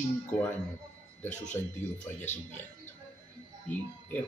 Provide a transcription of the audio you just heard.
5 años de su sentido fallecimiento. Y es